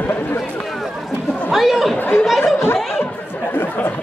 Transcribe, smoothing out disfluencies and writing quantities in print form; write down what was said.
Are you guys okay?